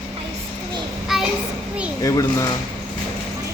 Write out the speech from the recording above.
Ice cream. Ice cream. എവിടുന്നാ?